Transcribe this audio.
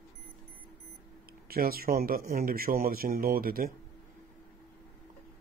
Cihaz şu anda önünde bir şey olmadığı için low dedi.